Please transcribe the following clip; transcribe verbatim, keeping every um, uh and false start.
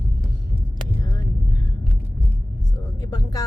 Ayan. So, ang ibang.